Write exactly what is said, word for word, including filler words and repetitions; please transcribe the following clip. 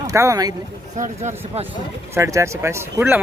का भाव मागितले? साडेचारशे पाचशे. साडेचारशे पाचशे. कुठला?